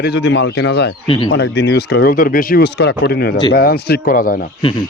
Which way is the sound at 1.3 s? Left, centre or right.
Left.